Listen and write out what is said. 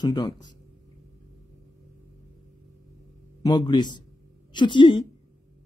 Dunks. More grace. Ṣó ti yé yín?